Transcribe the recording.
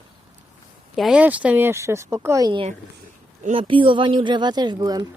Ja jestem jeszcze, spokojnie. Na piłowaniu drzewa też byłem.